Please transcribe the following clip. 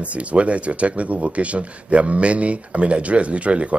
Whether it's your technical vocation, there are many. I mean, Nigeria is literally